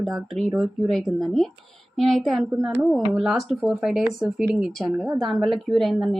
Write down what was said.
Doctor ఈరోజు cure అవుతుందని. నేనైతే అనుకున్నాను last 4-5 days feeding ఇచ్చాను కదా, దానివల్ల క్యూర్ అయిందని.